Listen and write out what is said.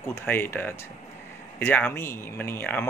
কোথায় এটা আছে? এই যে আমি মানে আমার।